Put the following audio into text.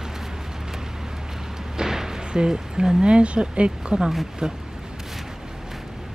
La neige est collante.